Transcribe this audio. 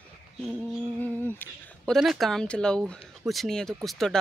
होता ना काम चलाऊ, कुछ नहीं है तो कुछ तो।